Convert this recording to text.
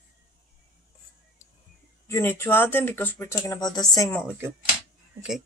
You need to add them because we're talking about the same molecule. Okay.